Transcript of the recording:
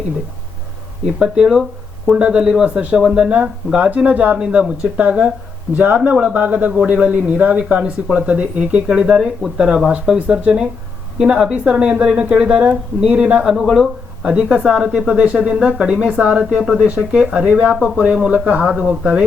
ಇದೆ. 27, ಕುಂಡದಲ್ಲಿರುವ ಸಸ್ಯವೊಂದನ್ನು ಗಾಜಿನ ಜಾರ್ನಿಂದ ಮುಚ್ಚಿಟ್ಟಾಗ ಜಾರ್ನ ಒಳಭಾಗದ ಗೋಡೆಗಳಲ್ಲಿ ನೀರಾವಿ ಕಾಣಿಸಿಕೊಳ್ಳುತ್ತದೆ, ಏಕೆ ಕೇಳಿದ್ದಾರೆ. ಉತ್ತರ ಬಾಷ್ಪ ವಿಸರ್ಜನೆ. ಇನ್ನು ಅಭಿಸರಣೆ ಎಂದರೇನು ಕೇಳಿದ್ದಾರೆ. ನೀರಿನ ಅಣುಗಳು ಅಧಿಕ ಸಾರತೆ ಪ್ರದೇಶದಿಂದ ಕಡಿಮೆ ಸಾರತೆಯ ಪ್ರದೇಶಕ್ಕೆ ಅರೆವ್ಯಾಪ ಪೊರೆಯ ಮೂಲಕ ಹಾದು ಹೋಗ್ತವೆ.